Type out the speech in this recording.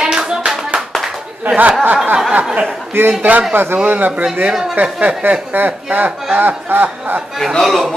Tienen trampa, se vuelven a aprender. Que no lo